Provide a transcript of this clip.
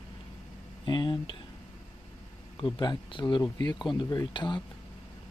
And go back to the little vehicle on the very top.